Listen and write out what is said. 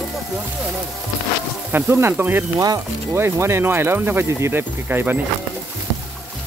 คันซุมนั่นต้องเฮ็ดหัว โอ้ย หัวน้อยๆ แล้วมันจั่งค่อยสิดีดได้ไกลๆ ปานนี้